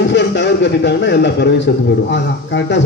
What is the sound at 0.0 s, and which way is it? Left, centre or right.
A man's voice, left.